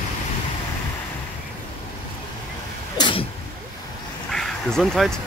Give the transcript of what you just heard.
Gesundheit.